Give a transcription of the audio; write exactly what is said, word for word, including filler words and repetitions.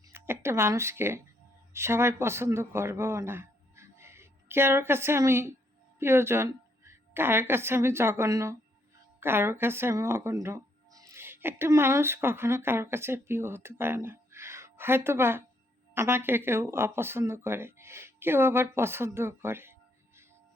একটা মানুষকে সবাই পছন্দ করবেও না। কারোর কাছে আমি প্রিয়জন, কারোর কাছে আমি জঘন্য, কারোর কাছে আমি অগণ্য। একটা মানুষ কখনো কারোর কাছে প্রিয় হতে পারে না। হয়তোবা আমাকে কেউ অপছন্দ করে, কেউ আবার পছন্দ করে।